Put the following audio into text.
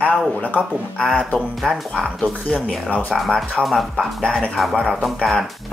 L แล้วก็ปุ่ม R ตรงด้านขวาตัวเครื่องเนี่ยเราสามารถเข้ามาปรับได้นะครับ ว่าเราต้องการ